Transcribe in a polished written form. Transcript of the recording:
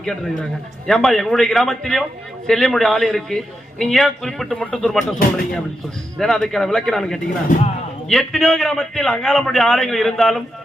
கேட்டிருக்கிறாங்க. ஏன்பா எங்களுடைய கிராமத்திலையும் செல்லியம்முடைய ஆலயம் இருக்கு, நீங்க ஏன் குறிப்பிட்டு முட்டத்தூர் மட்டும் சொல்றீங்க அப்படின்னு சொல்லி. ஏன்னா அதுக்கான விளக்கு நான் கேட்டீங்கன்னா, எத்தனையோ கிராமத்தில் அங்காளம்மனுடைய ஆலயங்கள் இருந்தாலும்